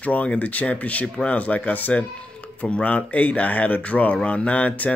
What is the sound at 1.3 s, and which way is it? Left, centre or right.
Speech, left.